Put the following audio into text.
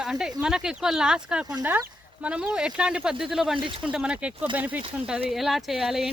అంటే మనకు ఎక్కువ లాస్ కాకుండా మనము ఎట్లాంటి పద్ధతిలో పండించుకుంటే మనకు ఎక్కువ బెనిఫిట్స్ ఉంటుంది, ఎలా చేయాలి?